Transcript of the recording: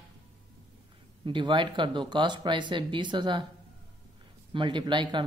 Divide कर दो, cost price है 20,000, मल्टीप्लाई कर।